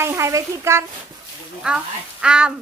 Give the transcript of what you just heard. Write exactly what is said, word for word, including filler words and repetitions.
ให้ให้ไปคิดกัน เอาอาม